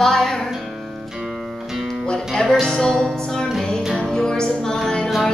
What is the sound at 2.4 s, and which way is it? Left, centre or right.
Music, centre.